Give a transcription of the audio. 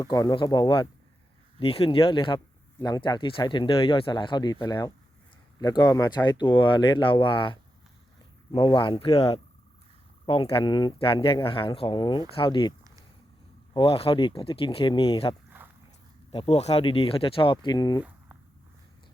ก่อนว่าเขาบอกว่า ดีขึ้นเยอะเลยครับ หลังจากที่ใช้เทนเดอร์ย่อยสลายข้าวดีดไปแล้ว แล้วก็มาใช้ตัวเลดลาวา มาหว่านเพื่อ ป้องกันการแย่งอาหารของข้าวดีด เพราะว่าข้าวดีดก็จะกินเคมีครับ แต่พวกข้าวดีๆเขาจะชอบกิน